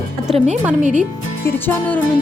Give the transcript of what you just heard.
మాత్రమే మనం ఇది తిరుచానూరు నుంచి.